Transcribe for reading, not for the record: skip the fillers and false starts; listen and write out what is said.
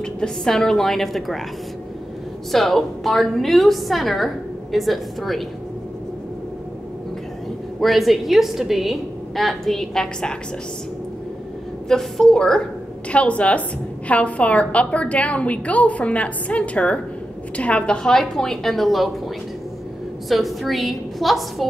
The center line of the graph. So our new center is at 3. Okay. Whereas it used to be at the x-axis. The 4 tells us how far up or down we go from that center to have the high point and the low point. So 3 plus 4.